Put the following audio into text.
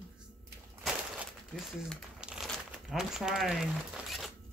I'm trying.